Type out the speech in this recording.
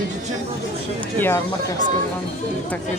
Ярмарках, скажу вам, так.